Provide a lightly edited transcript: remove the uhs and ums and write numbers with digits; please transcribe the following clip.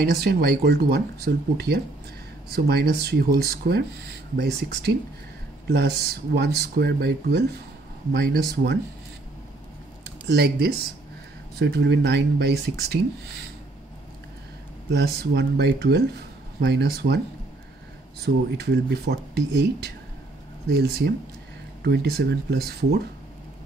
Minus 3 and y equal to 1. So we'll put here. So minus 3 whole square by 16 plus 1 square by 12 minus 1, like this. So it will be 9 by 16 plus 1 by 12 minus 1. So it will be 48, the LCM, 27 plus 4.